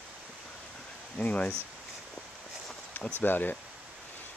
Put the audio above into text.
Anyways, that's about it.